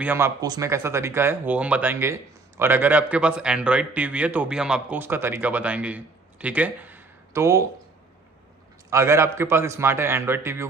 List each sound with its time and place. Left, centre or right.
0.0 s speech: centre
8.9 s a man's voice: centre